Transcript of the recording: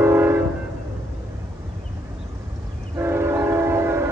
(no speech)